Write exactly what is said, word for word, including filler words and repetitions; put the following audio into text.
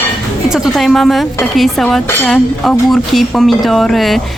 I co tutaj mamy w takiej sałatce? Ogórki, pomidory,